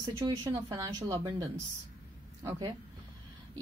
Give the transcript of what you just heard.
Situation of financial abundance. Okay.